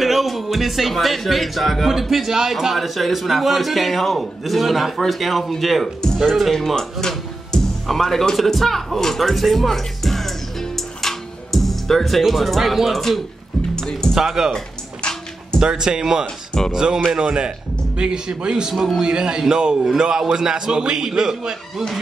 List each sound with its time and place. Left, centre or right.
0.0 s speech: centre
6.5 s speech: centre
7.8 s music: centre
12.3 s speech: centre
13.7 s music: centre
14.1 s a man's voice: centre
15.0 s music: left
15.6 s a man's voice: centre
18.7 s speech: centre
18.9 s a man's voice: right